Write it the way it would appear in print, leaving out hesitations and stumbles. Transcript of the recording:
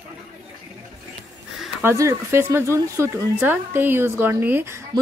हजुरहरूको फेसमा जुन सुट हुन्छ त्यही युज गर्ने।